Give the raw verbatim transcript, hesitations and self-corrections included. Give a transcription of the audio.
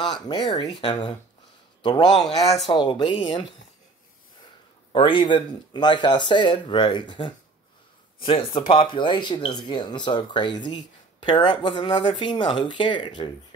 Not marry the wrong asshole being. Or even, like I said, right, since the population is getting so crazy, pair up with another female. Who cares? Who cares?